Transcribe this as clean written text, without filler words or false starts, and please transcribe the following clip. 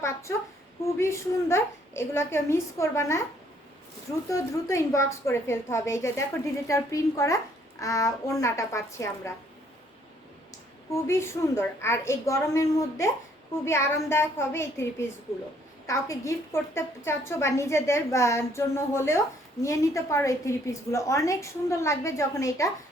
পাচ্ছ, খুবই সুন্দর। এগুলোকে মিস করবা না, দ্রুত দ্রুত ইনবক্স করে ফেলতে হবে। এই যে দেখো, ডিজিটাল প্রিন্ট করা ওড়নাটা পাচ্ছি আমরা, খুবই সুন্দর। আর এই গরমের মধ্যে খুবই আরামদায়ক হবে এই থ্রি পিসগুলো। কাউকে গিফট করতে চাচ্ছ বা নিজেদের জন্য হলেও নিয়ে নিতে পারো এই থ্রি পিসগুলো। অনেক সুন্দর লাগবে যখন এটা।